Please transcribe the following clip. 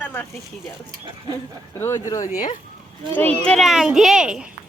ના શીખી જાવ રોજ રોજ હે. તો ઈ તો રાંધે.